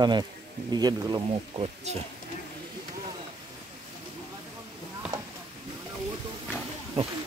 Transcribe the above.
এখানে উইকেটগুলো মুভ করছে।